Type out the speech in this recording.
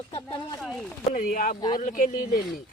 ఆ బోర్లకే నీళ్ళు.